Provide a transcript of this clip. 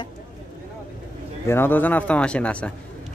Denov o'zini avtomashinasi.